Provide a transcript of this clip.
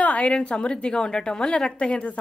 Iron సమృద్ధిగా ఉండటం వల్ల రక్తహీనత.